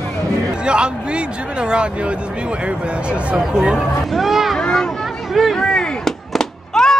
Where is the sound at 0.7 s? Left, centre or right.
Centre.